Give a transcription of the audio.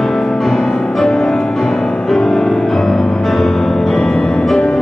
(no speech)